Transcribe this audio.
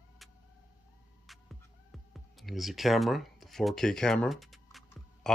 Here's your camera, the 4K camera.